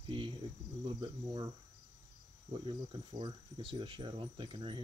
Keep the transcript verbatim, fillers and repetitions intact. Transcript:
Be a little bit more what you're looking for. If you can see the shadow, I'm thinking right here.